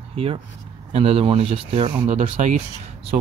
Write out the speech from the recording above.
here, and the other one is just there on the other side. So